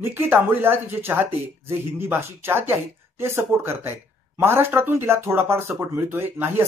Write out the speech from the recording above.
निक्की तांबोळीला तिचे चाहते, जे हिंदी भाषिक चाहते आहेत, ते सपोर्ट करतायत. महाराष्ट्रातून तिला थोडाफार सपोर्ट मिळतोय, नाही.